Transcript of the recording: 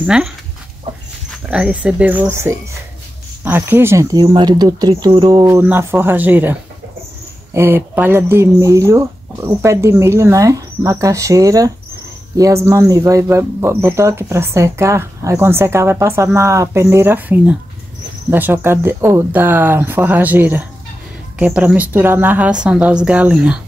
Né? Para receber vocês. Aqui, gente, o marido triturou na forrageira. É palha de milho, o pé de milho, né? Macaxeira e as manivas. Aí vai botar aqui para secar. Aí quando secar vai passar na peneira fina da chocade, ou da forrageira, que é para misturar na ração das galinhas.